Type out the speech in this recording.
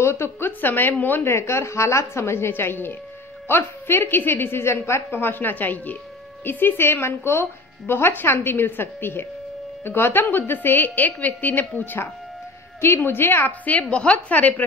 तो कुछ समय मौन रहकर हालात समझने चाहिए और फिर किसी डिसीजन पर पहुंचना चाहिए। इसी से मन को बहुत शांति मिल सकती है। गौतम बुद्ध से एक व्यक्ति ने पूछा कि मुझे आपसे बहुत सारे प्रश्न।